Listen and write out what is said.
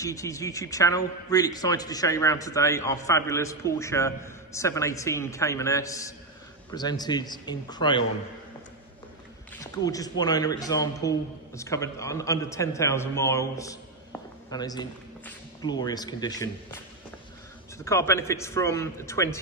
GT's YouTube channel. Really excited to show you around today our fabulous Porsche 718 Cayman S, presented in crayon. It's a gorgeous one owner example, has covered under 10,000 miles and is in glorious condition. So the car benefits from a 20